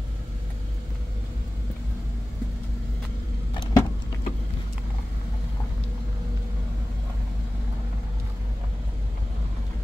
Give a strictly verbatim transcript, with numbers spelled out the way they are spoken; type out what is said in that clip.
(no speech)